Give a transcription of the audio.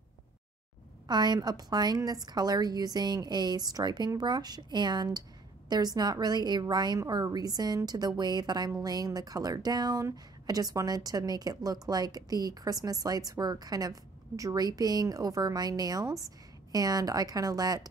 I'm applying this color using a striping brush, and there's not really a rhyme or reason to the way that I'm laying the color down. I just wanted to make it look like the Christmas lights were kind of draping over my nails, and I kind of let